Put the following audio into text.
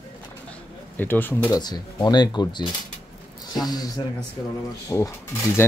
এটাও সুন্দর আছে, অনেক গর্জিয়াস। সামনে পিছনে কাজ করে অল ওভার। ওহ, design.